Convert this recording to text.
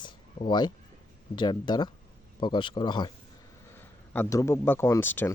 Y, Z দ্বারা প্রকাশ করা হয়। আর ধ্রুবক বা কনস্ট্যান্ট।